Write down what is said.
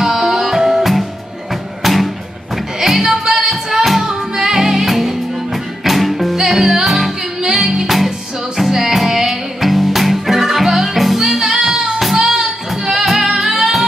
Ain't nobody told me that love can make you feel so sad. But when I was a girl.